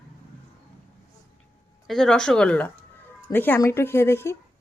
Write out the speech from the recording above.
এই যে রসগোল্লা, দেখি আমি একটু খেয়ে দেখি।